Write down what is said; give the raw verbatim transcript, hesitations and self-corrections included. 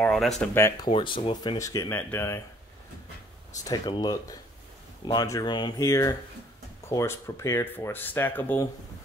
That's the back porch, so we'll finish getting that done. Let's take a look. Laundry room here, of course, prepared for a stackable.